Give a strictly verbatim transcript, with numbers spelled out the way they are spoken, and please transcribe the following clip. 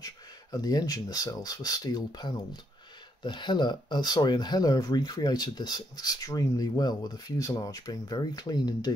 And the engine nacelles were steel panelled. The Hella, uh, sorry, and Hella have recreated this extremely well, with the fuselage being very clean indeed.